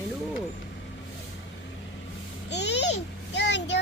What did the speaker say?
ลูก อีเดิน